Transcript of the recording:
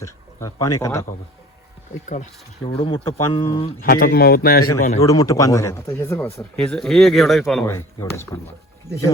तर पान एखादं दाखवा बरं. एक काढा. एवढं मोठं पान हातात मावत नाही अशी पान आहे. एवढं मोठं पान झालं. आता ह्याचं बघा सर. हे एक एवढा पान आहे. होय, एवढ्याच पान बघा.